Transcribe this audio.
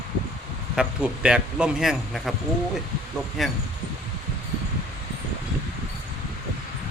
ครับธูปแตกล่มแห้งนะครับโอ้ยลมแห้ง